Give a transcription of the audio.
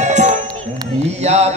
या।